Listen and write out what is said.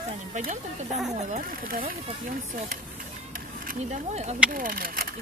Пойдем только домой, ладно? По дороге попьем сок. Не домой, а к дому.